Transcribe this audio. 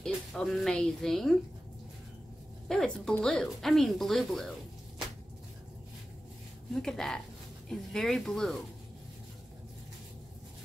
Is amazing. Oh, it's blue. I mean blue blue. Look at that. It's very blue.